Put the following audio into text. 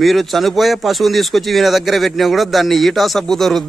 మీరు చనిపోయే పశువుని తీసుకొచ్చి వీని దగ్గర పెట్టినా కూడా దాన్ని ఈటా సబ్బుతో.